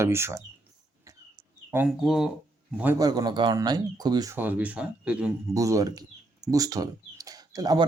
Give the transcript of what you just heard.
বিষয়। অঙ্ক ভয় পাওয়ার কোনো কারণ নাই, খুবই সহজ বিষয়, যদি তুমি বুঝো আর কি, বুঝতে হবে। তাহলে আবার।